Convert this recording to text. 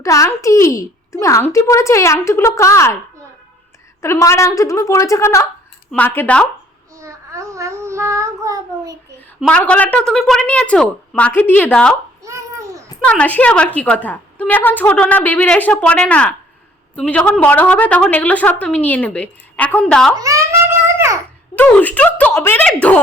ওটা আংটি। তুমি আংটি পরেছো? এই আংটিগুলো কার? তাহলে মার আংটি তুমি পরেছো কেন? মাকে দাও। মার গলাটাও তুমি পরে নিয়েছো, মাকে দিয়ে দাও। না না, সে আবার কি কথা? তুমি এখন ছোট না, বেবিরা এসব পরে না। তুমি যখন বড় হবে তখন এগুলো সব তুমি নিয়ে নেবে। এখন দাও। দুষ্টু, তবে রে।